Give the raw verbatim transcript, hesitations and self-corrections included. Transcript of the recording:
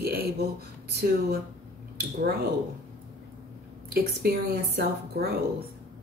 Able to grow, experience self-growth.